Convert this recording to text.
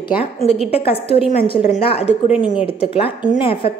உங்ககிட்ட கஸ்தூரி மஞ்சள் இருந்தால் அது கூட நீங்கள் எடுத்துக்கலாம், இன்னும் எஃபெக்ட்.